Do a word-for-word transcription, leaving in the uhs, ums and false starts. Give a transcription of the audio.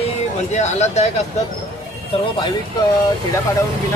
म्हणजे आल्हाददायक असतात. सर्व भाविक अ, खेड्यापाड्याहून.